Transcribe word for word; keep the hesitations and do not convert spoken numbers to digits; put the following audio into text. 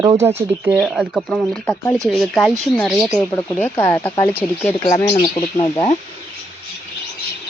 ரோஜா செடிக்கு, அதுக்கப்புறம் வந்துட்டு தக்காளி செடிக்கு, கால்சியம் நிறைய தேவைப்படக்கூடிய க தக்காளி செடிக்கு, அதுக்கெல்லாமே நம்ம கொடுக்கணும் இதை.